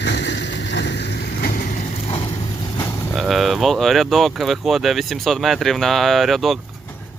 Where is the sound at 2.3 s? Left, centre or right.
Left.